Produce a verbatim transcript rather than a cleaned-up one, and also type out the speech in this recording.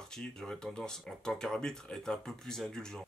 J'aurais tendance, en tant qu'arbitre, à être un peu plus indulgent.